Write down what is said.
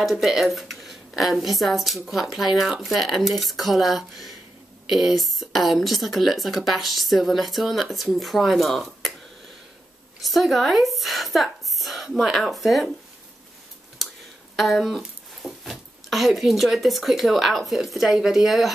Add a bit of pizzazz to a quite plain outfit, and this collar is just like looks like a bashed silver metal, and that's from Primark. So guys, that's my outfit. I hope you enjoyed this quick little outfit of the day video.